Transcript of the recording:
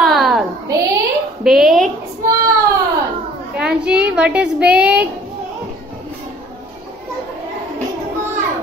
Big. Big. Small. Kanchi, what is big? Big ball.